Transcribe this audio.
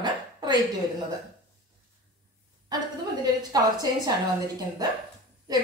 Rate വരുന്നത്. അടുത്തതും ഇതിന്റെ ഒരു കളർ ചേഞ്ച് ആണ് വന്നിരിക്കുന്നത്.